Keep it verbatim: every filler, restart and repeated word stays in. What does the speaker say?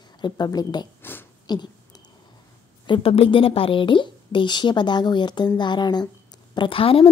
Republic day. ഇനി republic ദിന പരേഡിൽ ദേശീയ പതാക ഉയർത്തുന്നത് ആരാണ്? പ്രധാനമന്ത്രി.